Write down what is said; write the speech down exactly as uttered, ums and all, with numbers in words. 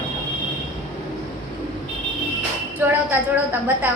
ચોળવતા ચોળવતા બતાવ.